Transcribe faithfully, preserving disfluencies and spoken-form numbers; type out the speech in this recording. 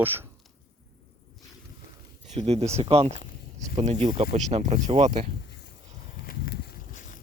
Сюди десикант. З понеділка почнемо працювати.